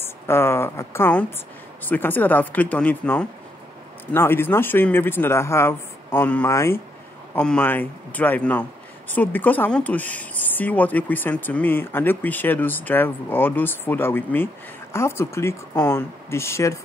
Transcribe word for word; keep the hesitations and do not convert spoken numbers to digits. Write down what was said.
uh, account. So you can see that I've clicked on it now. Now it is now showing me everything that I have on my on my drive now. So because I want to see what Ekwi sent to me and Ekwi shared those drive or those folder with me, I have to click on the shared